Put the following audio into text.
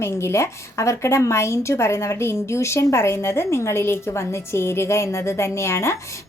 എങ്കിൽ അവർക്കുടെ മൈൻഡ് പറയുന്ന, അവരുടെ ഇൻറ്റ്യൂഷൻ പറയുന്നത് നിങ്ങളിലേക്ക് വന്ന് ചേരുക എന്നത് തന്നെയാണ്.